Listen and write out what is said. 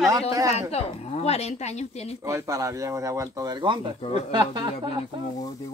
Don Santo, 40 años tiene usted. Hoy para viejo se ha vuelto vergüenza. Los días vienen como digo.